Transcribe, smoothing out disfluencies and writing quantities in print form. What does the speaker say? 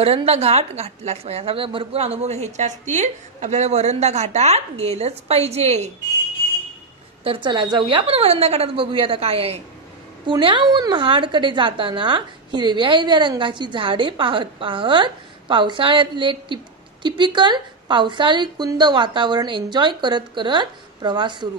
वरंधा घाट गाठलाच पाहिजे. आता आपल्याला भरपूर अनुभव घ्यायचे असतील, आपल्याला वरंधा घाटात गेलंच पाहिजे. तर चला जाऊया आपण वरंधा घाटात, बघूया आता काय आहे. पुण्याहून महाडकडे जाताना हिरव्या हिरव्या रंगाची झाडे पाहत पाहत पावसाळ्यातले टिपिकल पावसाळी कुंद वातावरण एन्जॉय करत करत प्रवास सुरू.